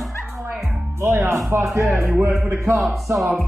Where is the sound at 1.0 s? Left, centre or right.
Right.